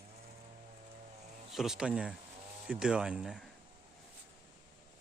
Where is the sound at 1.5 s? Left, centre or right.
Centre.